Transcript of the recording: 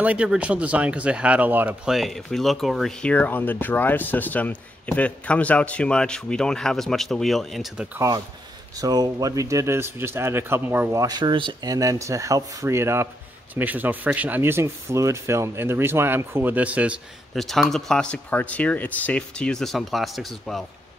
I like the original design because it had a lot of play. If we look over here on the drive system, if it comes out too much, we don't have as much of the wheel into the cog. So what we did is we just added a couple more washers, and then to help free it up, to make sure there's no friction, I'm using fluid film. And the reason why I'm cool with this is there's tons of plastic parts here. It's safe to use this on plastics as well.